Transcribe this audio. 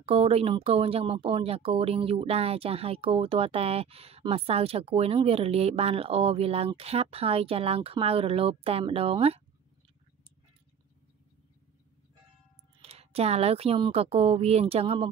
កូរដូចនំកូរអញ្ចឹងបងប្អូនចាកូររៀងយូរដែរចាហើយកូរទាល់តែម្សៅឆៅគួយហ្នឹងវារលាយបានល្អវាឡើងខាប់ហើយចាឡើងខ្មៅរលោបតែម្ដងណាចាឥឡូវខ្ញុំក៏កូរវាអញ្ចឹងបង។